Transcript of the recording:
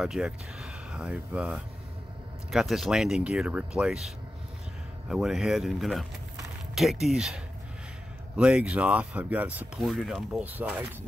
Project. I've got this landing gear to replace. I went ahead and gonna take these legs off. I've got it supported on both sides.